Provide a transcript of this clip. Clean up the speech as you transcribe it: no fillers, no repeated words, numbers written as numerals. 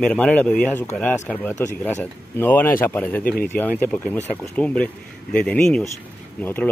Mermar las bebidas azucaradas, carbohidratos y grasas. No van a desaparecer definitivamente porque es nuestra costumbre desde niños. Nosotros lo